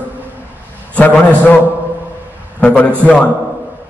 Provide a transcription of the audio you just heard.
Ya con eso, recolección.